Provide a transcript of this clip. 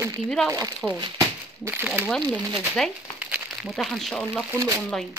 كبيرة أو أطفال. بصوا الألوان جميلة إزاي، متاحة ان شاء الله كله اونلاين.